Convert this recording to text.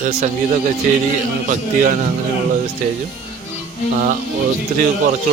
സംഗീത കച്ചേരി, ഭക്തിഗാനം അങ്ങനെയുള്ള ഒരു സ്റ്റേജും ഒത്തിരി കുറച്ചുകൂടെ.